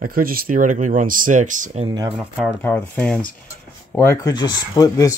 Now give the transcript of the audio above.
I could just theoretically run 6 and have enough power to power the fans. Or I could just split this.